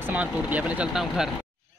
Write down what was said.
सामान तोड़ दिया, पहले चलता हूँ घर।